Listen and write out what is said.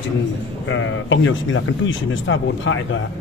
Jing ong ïa u, ngi la kyntu ïa u Chief Minister ba un phah ïa ka.